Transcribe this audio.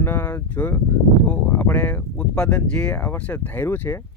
જો આપણે ઉત્પાદન જે આ વર્ષે ધાર્યું છે.